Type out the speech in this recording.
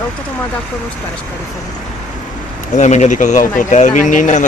Oktatómat, de akkor most pereskedni fogunk. Nem engedik az autót elvinni innen.